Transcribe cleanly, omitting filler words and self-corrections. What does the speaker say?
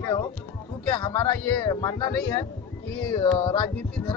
हो, क्योंकि हमारा ये मानना नहीं है कि राजनीति धर्म।